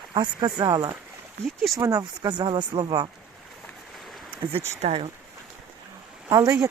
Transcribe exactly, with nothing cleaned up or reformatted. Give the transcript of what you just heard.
А сказала, які ж вона сказала слова? Зачитаю. Але як